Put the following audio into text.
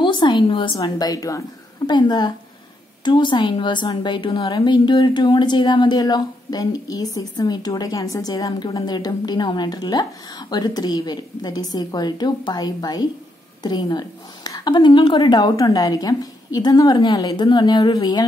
2 sine inverse 1 by 2 ആണ്. അപ്പോൾ എന്താ 2 sine inverse 1 by 2 എന്ന് പറയുമ്പോൾ ഇൻറ്റു ഒരു 2 കൂടെ ചെയ്താൽ മതിയല്ലോ. Then ഈ സിക്സും ഈ 2 കൂടെ ക്യാൻസൽ ചെയ്താൽ നമുക്ക് ഇവിടെ എന്ത് കിട്ടും? ഡിനോമിനേറ്ററിൽ ഒരു 3 വരും. That is equal to pi by 3 എന്ന് വരും. അപ്പം നിങ്ങൾക്കൊരു ഡൗട്ട് ഉണ്ടായിരിക്കാം, ഇതെന്ന് പറഞ്ഞാൽ ഒരു റിയൽ